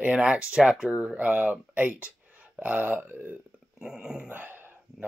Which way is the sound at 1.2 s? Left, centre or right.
Right.